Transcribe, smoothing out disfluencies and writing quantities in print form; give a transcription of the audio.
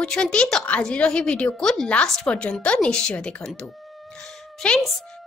ଚାହୁଁଛନ୍ତି ତ ଆଜିର ଏହି ଭିଡ଼ିଓକୁ ଲାଷ୍ଟ ପର୍ଯ୍ୟନ୍ତ ନିଶ୍ଚୟ ଦେଖନ୍ତୁ। ଫ୍ରେଣ୍ଡସ୍।